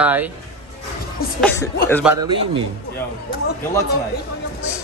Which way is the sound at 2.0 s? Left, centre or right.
Centre.